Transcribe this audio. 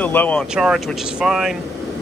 Low on charge, which is fine.